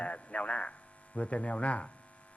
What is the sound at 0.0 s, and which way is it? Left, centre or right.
A man's voice, left.